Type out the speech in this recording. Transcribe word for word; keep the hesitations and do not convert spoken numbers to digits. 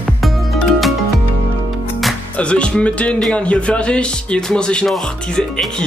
Also ich bin mit den Dingern hier fertig. Jetzt muss ich noch diese Ecke